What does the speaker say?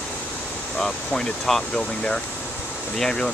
Pointed top building there. And the ambulance.